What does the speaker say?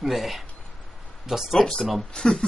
Nee. Du hast es selbst genommen.